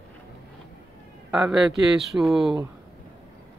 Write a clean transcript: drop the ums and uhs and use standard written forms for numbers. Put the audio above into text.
Avèk sou.